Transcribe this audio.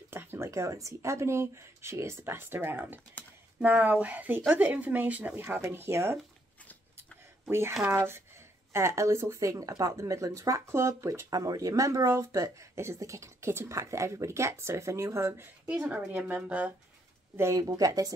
Definitely go and see Ebony. She is the best around. Now, the other information that we have in here, we have a little thing about the Midlands Rat Club, which I'm already a member of, but this is the kitten pack that everybody gets. So if a new home isn't already a member, they will get this.